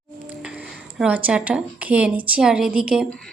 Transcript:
র চাটা খেয়ে নিচ্ছি। আর এদিকে।